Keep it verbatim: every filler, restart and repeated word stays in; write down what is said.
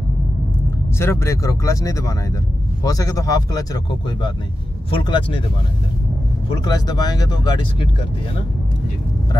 सिर्फ ब्रेक करो, क्लच नहीं दबाना इधर। हो सके तो हाफ क्लच रखो, कोई बात नहीं, फुल क्लच नहीं दबाना इधर। फुल क्लच दबाएंगे तो गाड़ी स्किड करती है ना। जी।